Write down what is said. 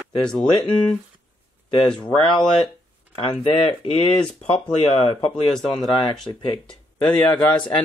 There's Litten, there's Rowlet, and there is Poplio. Poplio is the one that I actually picked. There they are, guys. And